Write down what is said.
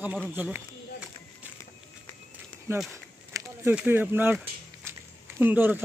আমাৰ অঞ্চলৰ আপোনাৰ এইটোৱে আপোনাৰ সুন্দৰ।